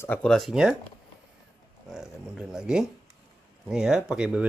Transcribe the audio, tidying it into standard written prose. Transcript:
Akurasinya. Nah, saya mundurin lagi. Ini ya, pakai BB.